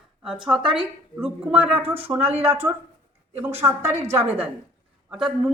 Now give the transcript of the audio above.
6 তারিখ রূপকুমার রাঠোর, সোনালী রাঠোর এবং 7 তারিখ জাভেদ আলী। অর্থাৎ।